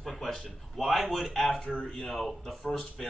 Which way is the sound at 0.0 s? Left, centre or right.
Centre.